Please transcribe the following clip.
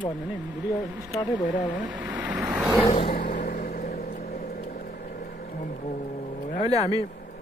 भन्नु नि भिडियो स्टार्टै भइरह्यो भने। अहिले हामी।